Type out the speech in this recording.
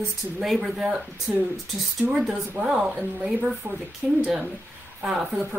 To labor to steward those well and labor for the kingdom, for the